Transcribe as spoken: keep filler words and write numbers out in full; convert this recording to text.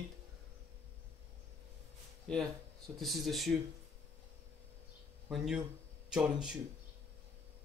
Yeah, so this is the shoe. My new Jordan shoe.